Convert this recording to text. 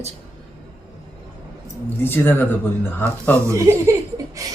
নিচে দেখাতে বলি না, হাত পা বলি।